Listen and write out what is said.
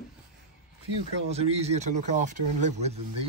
Few cars are easier to look after and live with than these.